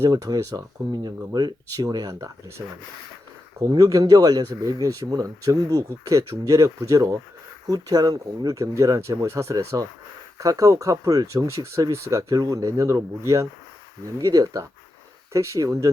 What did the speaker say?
재정을 통해서 국민연금을 지원해야 한다. 이렇게 생각합니다. 공유경제와 관련해서 매경신문은 정부 국회 중재력 부재로 후퇴하는 공유경제라는 제목의 사설에서 카카오 카풀 정식 서비스가 결국 내년으로 무기한 연기되었다. 택시 운전